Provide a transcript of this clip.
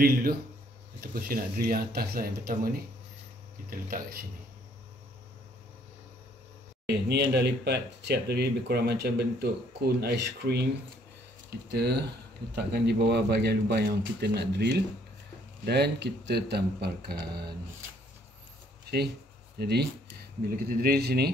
Drill dulu, ataupun saya nak drill yang atas lah yang pertama ni. Kita letak kat sini. Okay, ni yang dah lipat siap tadi, lebih kurang macam bentuk cone ice cream. Kita letakkan di bawah bahagian lubang yang kita nak drill dan kita tamparkan. See? Jadi bila kita drill sini,